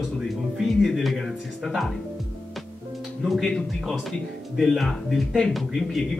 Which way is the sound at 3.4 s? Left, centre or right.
Centre.